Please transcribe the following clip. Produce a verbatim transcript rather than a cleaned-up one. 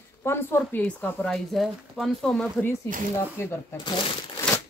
पाँच सौ रुपये इसका प्राइस है, पाँच सौ में फ्री शिपिंग आपके घर तक है।